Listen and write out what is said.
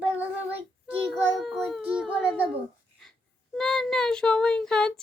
কি করে দেবো? না না, সবাই খাচ্ছে।